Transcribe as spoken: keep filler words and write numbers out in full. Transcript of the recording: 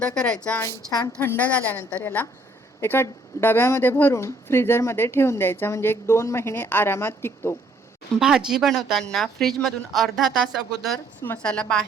करायचा आणि छान थंड झाल्यानंतर याला एका डब्यामध्ये भरून फ्रीजरमध्ये ठेवून द्यायचा, म्हणजे एक दोन महिने आरामात टिकतो. भाजी बनवताना फ्रीजमधून अर्धा तास अगोदर मसाला बाहेर.